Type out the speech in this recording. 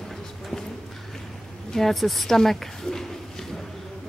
Yeah, it's his stomach.